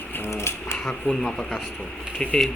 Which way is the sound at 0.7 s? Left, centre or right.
Centre.